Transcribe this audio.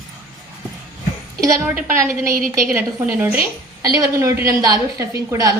ಈಗ ನೋಡ್ರಿಪ್ಪ, ನಾನು ಇದನ್ನ ಈ ರೀತಿಯಾಗಿ ಲಟ್ಟಿಸ್ಕೊಂಡೆ ನೋಡ್ರಿ. ಅಲ್ಲಿವರೆಗೂ ನೋಡ್ರಿ, ನಮ್ದು ಆಲೂ ಸ್ಟಫಿಂಗ್ ಕೂಡ.